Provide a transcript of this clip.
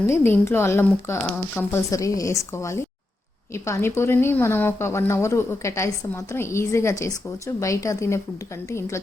దీంట్లో అల్లం ముక్క కంపల్సరీ వేసుకోవాలి. ఈ పానీపూరిని మనం ఒక 1 అవర్ కేటాయిస్తే మాత్రం ఈజీగా చేసుకోవచ్చు. బయట తినే ఫుడ్ కంటే ఇంట్లో.